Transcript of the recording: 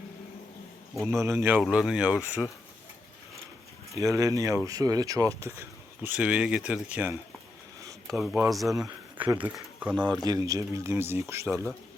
Onların yavrularının yavrusu, diğerlerinin yavrusu, öyle çoğalttık. Bu seviyeye getirdik yani. Tabi bazılarını kırdık. Kan ağır gelince bildiğimiz iyi kuşlarla.